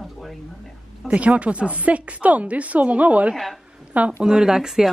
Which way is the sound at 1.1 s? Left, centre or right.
Right.